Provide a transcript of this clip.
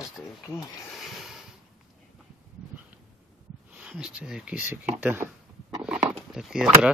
Este de aquí se quita de aquí de atrás.